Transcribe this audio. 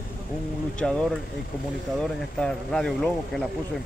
Un luchador y comunicador en esta Radio Globo que la puso en